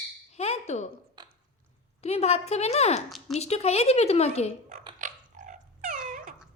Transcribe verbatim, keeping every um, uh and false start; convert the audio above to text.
হ্যাঁ তো, তুমি ভাত খাবে না? মিষ্টু খাইয়ে দিবে তোমাকে।